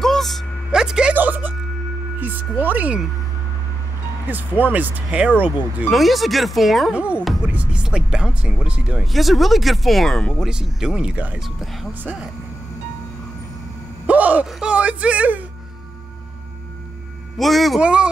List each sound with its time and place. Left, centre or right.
0.0 s vehicle: centre
0.7 s a sound: centre
1.1 s speech: right
4.3 s speech: right
5.9 s speech: centre
6.9 s speech: centre
9.0 s speech: centre
10.4 s speech: centre
11.4 s speech: centre
14.0 s a sound: centre
17.4 s speech: centre
17.7 s speech: centre